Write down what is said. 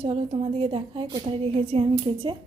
চলো তোমাদেরকে দেখায় কোথায় রেখেছি আমি কেচে।